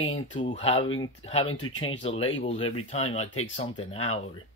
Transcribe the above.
To having to change the labels every time I take something out.